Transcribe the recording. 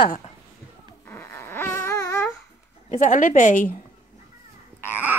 Is that a Libby?